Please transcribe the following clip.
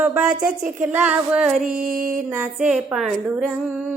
बाच्या चिखलावरी नाचे पांडुरंग.